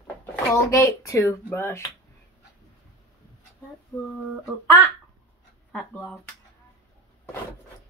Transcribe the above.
Colgate toothbrush. Ah! That glove.